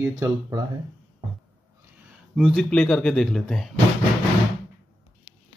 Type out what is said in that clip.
ये चल पड़ा है। म्यूज़िक प्ले करके देख लेते हैं।